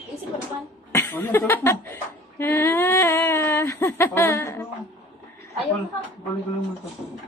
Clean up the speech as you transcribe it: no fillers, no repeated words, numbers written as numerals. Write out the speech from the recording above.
Isip mo naman. O yan, tulak mo. Ah. Ayaw mo. Balik ko lang mo ito.